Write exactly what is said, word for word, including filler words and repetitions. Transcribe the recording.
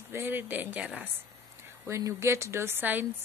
Very dangerous. When you get those signs.